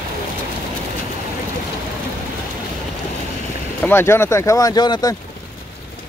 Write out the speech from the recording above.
Come on, Jonathan. Come on, Jonathan.